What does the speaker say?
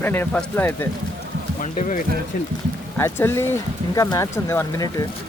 నేను ఫస్ట్లో అయితే యాక్చువల్లీ ఇంకా మ్యాచ్ ఉంది 1 మినిట్.